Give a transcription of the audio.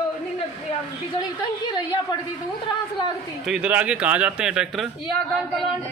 बिजली टंकी रही पड़ती तो उतरास लागती। तो इधर आगे कहाँ जाते हैं ट्रैक्टर? या प्लांट।